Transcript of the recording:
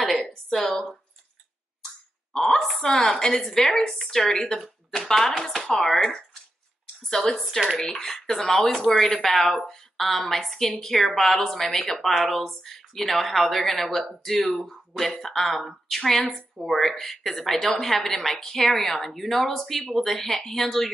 It. So awesome. And it's very sturdy. The bottom is hard, so it's sturdy, because I'm always worried about my skincare bottles and my makeup bottles, you know, how they're gonna do with transport, because if I don't have it in my carry-on, you know those people that handle